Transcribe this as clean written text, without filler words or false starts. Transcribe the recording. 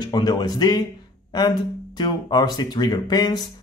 On the OSD and two RC trigger pins.